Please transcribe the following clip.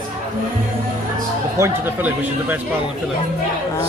The point of the fillet, which is the best part of the fillet.